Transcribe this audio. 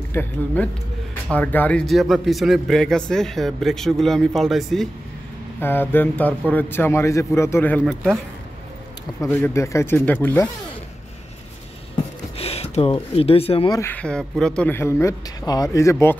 একটা হেলমেট। আর গাড়ির যে আপনার পিছনে ব্রেক আছে, ব্রেক শুগুলো আমি পাল্টাইছি। দেন তারপর হচ্ছে আমার এই যে পুরাতন হেলমেটটা আপনাদেরকে দেখাই চেনটা খুললা। তো এটা হচ্ছে আমার পুরাতন হেলমেট। আর এই যে বক্স।